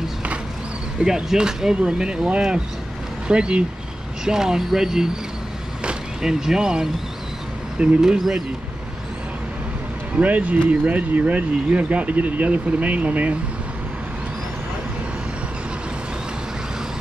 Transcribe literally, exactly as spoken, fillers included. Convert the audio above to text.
We got just over a minute left. Frankie, Sean, Reggie, and John. Did we lose Reggie? Reggie, Reggie, Reggie, you have got to get it together for the main, my man.